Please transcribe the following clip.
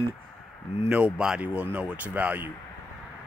Nobody will know its value.